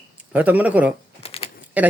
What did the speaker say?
হয়তো মনে করো এটা।